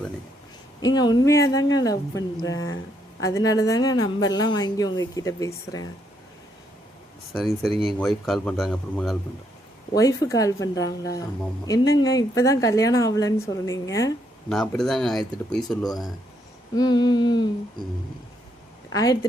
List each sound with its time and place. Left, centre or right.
0.9 s speech: centre
7.3 s speech: centre
9.9 s speech: centre
14.5 s speech: centre
15.8 s speech: centre
18.9 s a woman's voice: centre